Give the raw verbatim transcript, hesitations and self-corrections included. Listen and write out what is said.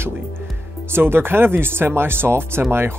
So they're kind of these semi-soft, semi